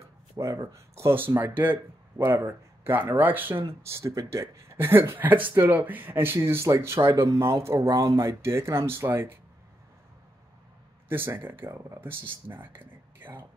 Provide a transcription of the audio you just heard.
Whatever. Close to my dick, whatever. Got an erection, stupid dick. That stood up and she just like tried to mouth around my dick, and I'm just like, this ain't gonna go well. This is not gonna go.